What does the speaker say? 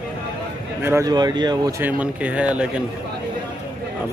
मेरा जो आइडिया है वो 6 मन के है, लेकिन।